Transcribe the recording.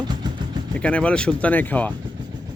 এখানে বলে সুলতানে খাওয়া।